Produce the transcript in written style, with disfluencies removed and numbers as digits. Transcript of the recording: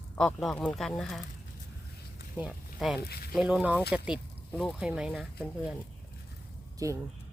ออกดอกเหมือนกันนะคะ เนี่ย แต่ไม่รู้น้องจะติดลูกให้ไหมนะเพื่อนๆ จริง